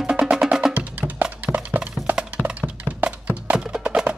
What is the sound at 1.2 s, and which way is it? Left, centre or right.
Music, right.